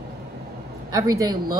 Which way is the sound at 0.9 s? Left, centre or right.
Centre.